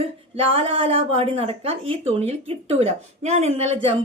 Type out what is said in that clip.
ലാലാലാ പാടി നടക്കാൻ ഈ തുണിയിൽ കിട്ടൂല. ഞാൻ ഇന്നലെ ജമ്പ്.